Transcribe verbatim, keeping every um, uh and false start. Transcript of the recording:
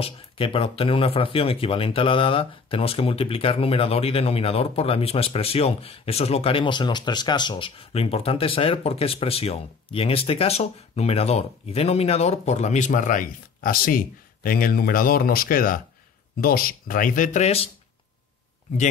Que para obtener una fracción equivalente a la dada tenemos que multiplicar numerador y denominador por la misma expresión. Eso es lo que haremos en los tres casos. Lo importante es saber por qué expresión. Y en este caso, numerador y denominador por la misma raíz. Así, en el numerador nos queda dos raíz de tres y